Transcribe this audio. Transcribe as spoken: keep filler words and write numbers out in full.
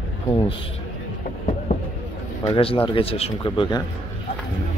Полностью. Bagajlargacha шумка bo'lgan.